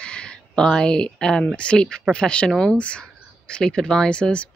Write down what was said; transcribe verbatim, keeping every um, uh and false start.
by um, sleep professionals, sleep advisors.